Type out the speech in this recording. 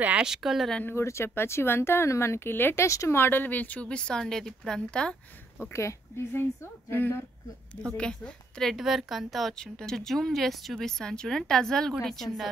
Ash colour అని కూడా చెప్పచ్చు. ఇవంతా మనకి లేటెస్ట్ మోడల్ వీళ్ళు చూపిస్తా ఉండేది ఇప్పుడంతా. Okay, designs thread work. Okay, thread work అంతా వచ్చి ఉంటుంది. జూమ్ చేసి చూపిస్తాను చూడండి. టజల్ కూడా ఇచ్చిండారు.